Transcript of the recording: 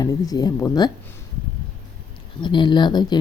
ഇത് ചെയ്യാൻ പോകുന്നത്. അങ്ങനെയല്ലാതെ.